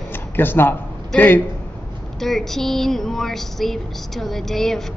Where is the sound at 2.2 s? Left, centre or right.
Centre.